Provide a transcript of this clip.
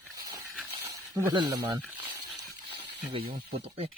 Walang laman. Gayon, putok eh.